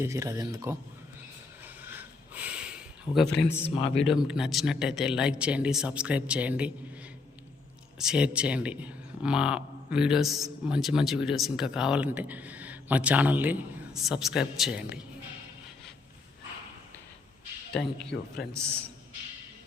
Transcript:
చేసిర్రు అది ఎందుకో. ఓకే ఫ్రెండ్స్, మా వీడియో మీకు నచ్చినట్టయితే లైక్ చేయండి, సబ్స్క్రైబ్ చేయండి, షేర్ చేయండి. మా వీడియోస్ మంచి మంచి వీడియోస్ ఇంకా కావాలంటే మా ఛానల్ని సబ్స్క్రైబ్ చేయండి. Thank you friends.